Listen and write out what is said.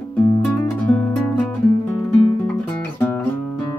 (no speech)